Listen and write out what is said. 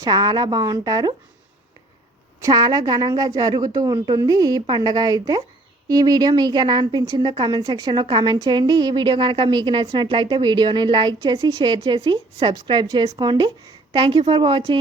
చాలా బాగుంటారు. చాలా ఘనంగా జరుగుతూ ఉంటుంది ఈ పండగ అయితే. ఈ వీడియో మీకు ఎలా అనిపించిందో కామెంట్ సెక్షన్లో కామెంట్ చేయండి. ఈ వీడియో కనుక మీకు నచ్చినట్లయితే వీడియోని లైక్ చేసి, షేర్ చేసి, సబ్స్క్రైబ్ చేసుకోండి. Thank you for watching.